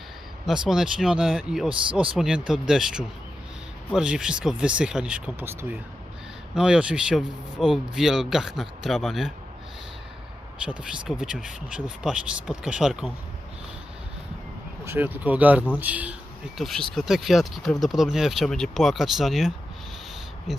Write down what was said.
Nasłonecznione i osłonięte od deszczu. Bardziej wszystko wysycha niż kompostuje. No i oczywiście o wielgachna trawa, nie? Trzeba to wszystko wyciąć. Muszę to wpaść z podkaszarką. Muszę ją tylko ogarnąć. I to wszystko, te kwiatki prawdopodobnie Ewcia będzie płakać za nie. Więc